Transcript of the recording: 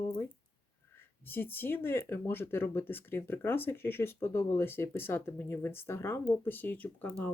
Всі ціни можете робити скрін прикрас, якщо щось сподобалося, і писати мені в інстаграм в описі YouTube каналу.